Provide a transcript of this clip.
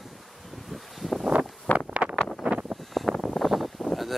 هذا.